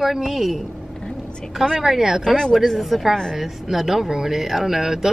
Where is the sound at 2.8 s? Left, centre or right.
Centre.